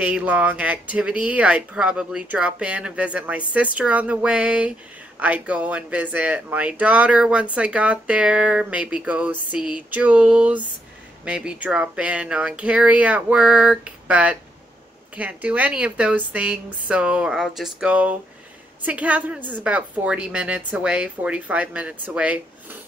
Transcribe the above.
Day-long activity. I'd probably drop in and visit my sister on the way. I'd go and visit my daughter once I got there, maybe go see Jules, maybe drop in on Carrie at work, but can't do any of those things, so I'll just go. St. Catharines is about 40 minutes away, 45 minutes away.